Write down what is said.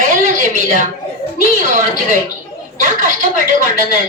അല്ല ജമീല, നീ ഓറഞ്ച് കഴിക്കി. ഞാൻ കഷ്ടപ്പെട്ട് കൊണ്ടുവന്നതല്ലേ.